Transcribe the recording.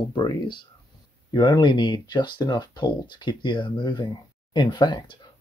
Breeze. You only need just enough pull to keep the air moving. In fact,